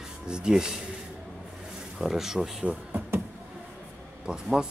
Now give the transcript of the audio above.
Здесь хорошо все. Пластмасса.